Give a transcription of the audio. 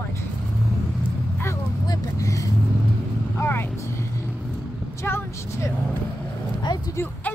Ow, I'm limping. Alright. Challenge 2. I have to do